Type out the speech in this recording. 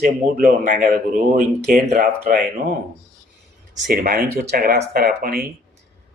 మూడ్లో ఉన్నాం కదా గురు, ఇంకేం డ్రాఫ్ట్ రాయను? సినిమా నుంచి వచ్చాక రాస్తారా పోనీ?